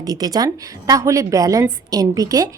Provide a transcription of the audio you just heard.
দিতে চান তাহলে ব্যালেন্স এনপিকে।